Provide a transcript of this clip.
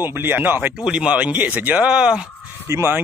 Beli anak itu RM5 saja. RM5.